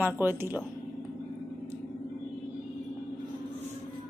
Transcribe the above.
করে দিল।